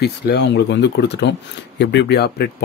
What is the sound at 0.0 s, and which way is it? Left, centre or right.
Speech, left.